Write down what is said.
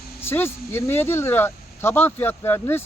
Siz 27 lira taban fiyat verdiniz.